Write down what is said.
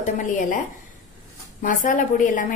கொத்தமல்லி இலை, மசாலா பொடி எல்லாமே.